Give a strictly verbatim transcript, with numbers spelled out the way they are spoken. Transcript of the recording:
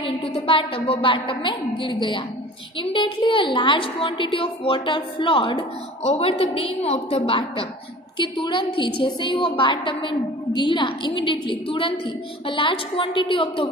Into the bathtub. वो bathtub में गिर गया। Immediately a large quantity of water flowed over the brim of the bathtub. कि तुरंत ही, जैसे ही वो बाथटब में गिरा, इमीडिएटली तुरंत ही, a large quantity of the